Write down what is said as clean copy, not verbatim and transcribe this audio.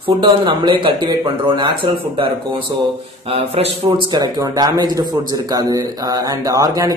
ஃபுட்டை வந்து நம்மளே கல்டிவேட் பண்றோம், நேச்சுரல் ஃபுட்டா இருக்கும். So fresh fruits கிடைக்கும், டேமேஜ்டு ஃபுட்ஸ் இருக்காது அண்ட் ஆர்கானிக்.